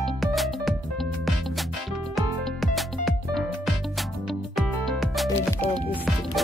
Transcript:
Coffee.